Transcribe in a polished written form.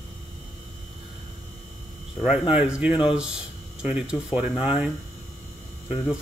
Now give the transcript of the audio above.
So right now it's giving us 2249, 22.